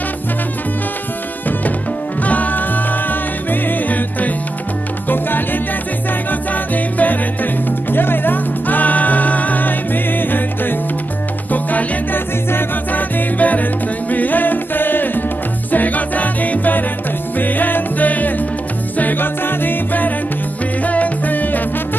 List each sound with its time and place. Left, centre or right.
2.2 s music: left
5.0 s salsa music: left
6.5 s music: left
7.9 s music: left
11.5 s salsa music: left
12.9 s music: left